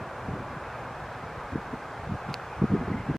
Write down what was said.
(no speech)